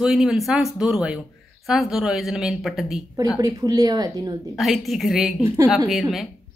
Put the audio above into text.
सोई नहीं, मन सांस दोरो आयो, सांस दोरो आयो जन मैं पट दी। पड़ी पड़ी फूले आवे दिनों दिन। आई थी करेगी। आ फिर मैं।